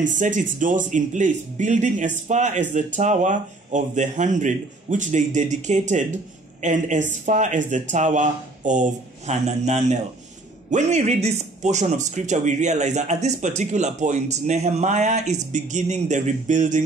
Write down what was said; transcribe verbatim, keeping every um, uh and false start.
And set its doors in place, building as far as the Tower of the Hundred, which they dedicated, and as far as the Tower of Hananel. When we read this portion of scripture, we realize that at this particular point, Nehemiah is beginning the rebuilding.